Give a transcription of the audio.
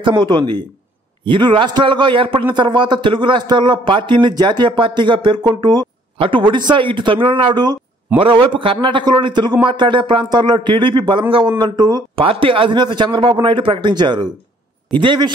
వ్యక్తమవుతోంది. ఇరు రాష్ట్రాలుగా ఏర్పడిన తర్వాత తెలుగు రాష్ట్రాల్లో పార్టీని జాతీయ పార్టీగా పేర్కొంటూ అటు ఒడిశా, ఇటు తమిళనాడు, మరోవైపు కర్ణాటకలోని తెలుగు మాట్లాడే ప్రాంతాల్లో టీడీపీ బలంగా ఉందంటూ పార్టీ అధినేత చంద్రబాబు నాయుడు ప్రకటించారు. ఇదే విషయం.